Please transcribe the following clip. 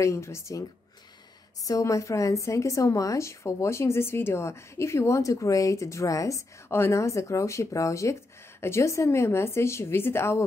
Interesting. So my friends, thank you so much for watching this video. If you want to create a dress or another crochet project, just send me a message, visit our